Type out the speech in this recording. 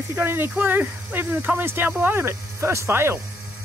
If you've got any clue, leave it in the comments down below, but first fail.